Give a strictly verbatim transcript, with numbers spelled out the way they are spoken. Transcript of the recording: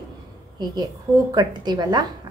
ಹೀಗೆ ಹೂ ಕಟ್ತೀವಲ್ಲ.